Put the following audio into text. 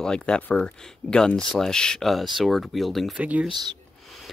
Like that for gun slash sword wielding figures.